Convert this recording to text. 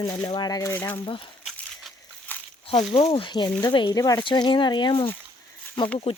വാടക വീടാകുമ്പോൾ. അല്ലോ, എന്ത് വെയിൽ പടച്ചോനേന്നറിയാമോ നമുക്ക്.